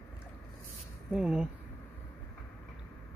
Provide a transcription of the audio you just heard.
1.